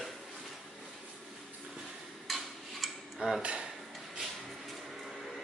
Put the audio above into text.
And.